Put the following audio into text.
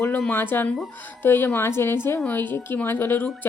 বললো মাছ আনবো, তো এই যে মাছ এনেছে, ওই যে কী মাছ বলে, রূপচাঁদ।